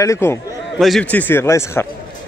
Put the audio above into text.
عليكم، الله يجيب التيسير، الله يسخر.